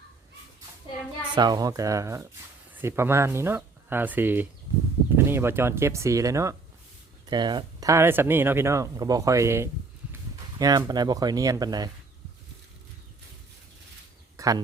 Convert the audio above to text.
เสาเฮาก็ สิประมาณนี้เนาะทาสี อันนี้บ่จอนเก็บสีเลยเนาะ ก็ทาได้สับนี้เนาะพี่น้องก็บ่ค่อย งามปานใดบ่ค่อยเนียนปานใด ขั้น